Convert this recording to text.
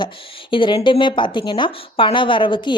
இது ரெண்டுமே பார்த்திங்கன்னா பண வரவுக்கு.